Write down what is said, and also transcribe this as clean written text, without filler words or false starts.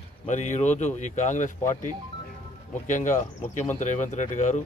మరి ఈరోజు ఈ కాంగ్రెస్ పార్టీ ముఖ్యంగా ముఖ్యమంత్రి రేవంత్ రెడ్డి గారు.